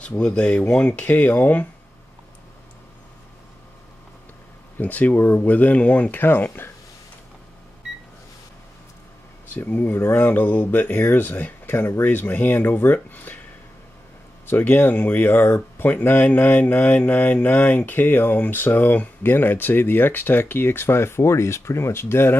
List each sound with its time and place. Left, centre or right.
0.2 s speech: centre
4.7 s speech: left
9.5 s speech: left
14.4 s speech: left